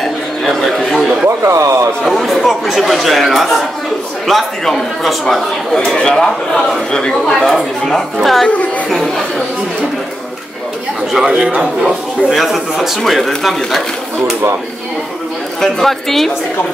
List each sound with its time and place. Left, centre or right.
0.4 s a sound: centre
1.4 s a man's voice: right
2.1 s a man's voice: centre
11.1 s a man's voice: centre
12.3 s a man's voice: centre
15.6 s speech: centre